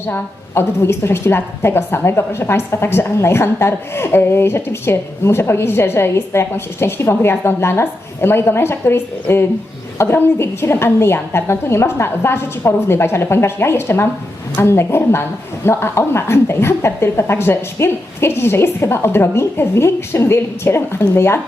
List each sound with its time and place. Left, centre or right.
0.1 s a woman's voice: left